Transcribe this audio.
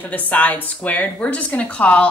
Of the side squared. We're just going to call